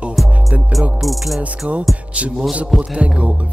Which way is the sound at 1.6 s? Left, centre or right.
Right.